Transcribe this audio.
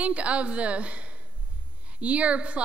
Think of the year plus.